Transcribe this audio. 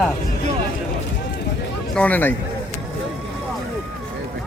ননে নাই।